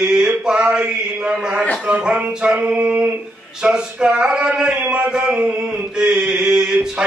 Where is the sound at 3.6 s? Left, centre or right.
Centre.